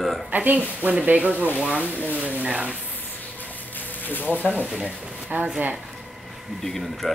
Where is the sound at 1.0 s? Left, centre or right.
Right.